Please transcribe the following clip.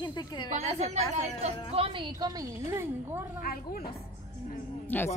Gente que de verdad se pasa, de verdad. Comen y comen y no engordan. Algunos. Así.